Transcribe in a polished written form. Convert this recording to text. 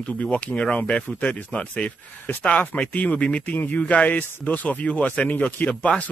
To be walking around barefooted is not safe. The staff, my team will be meeting you guys. Those of you who are sending your kid, the bus.